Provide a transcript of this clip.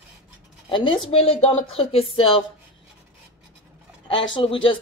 And this really gonna cook itself. Actually, we just